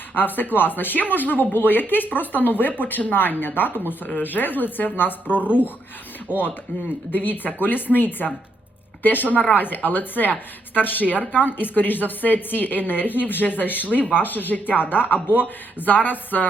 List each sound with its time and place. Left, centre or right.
0.1 s a woman's voice: left
6.3 s speech: right
7.1 s a woman's voice: left